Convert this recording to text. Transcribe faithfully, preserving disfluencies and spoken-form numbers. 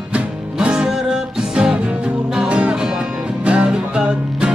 Masarap sa una, lalo pag.